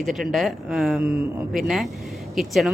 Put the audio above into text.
ചെയ്തിട്ടുണ്ട്. പിന്നെ കിച്ചണും.